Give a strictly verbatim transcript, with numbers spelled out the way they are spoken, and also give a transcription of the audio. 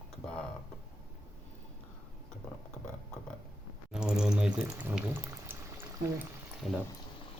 Kebab kebab kebab kebab. ഓരോന്നായിട്ട് നമുക്ക് അതെ. ഇടാം.